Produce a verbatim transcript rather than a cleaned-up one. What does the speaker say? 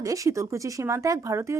শীতলকুচি সীমান্তে এক ভারতীয়।